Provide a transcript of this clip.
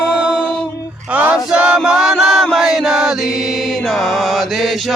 అసమానమైనది నా దేశం.